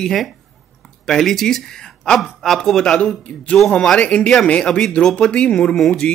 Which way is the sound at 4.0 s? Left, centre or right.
Left.